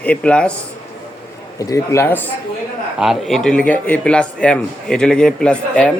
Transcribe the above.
এ plus, এটা এ plus, আর এটা লিখে এ প্লাস এম, এটা লিখে এ প্লাস এম।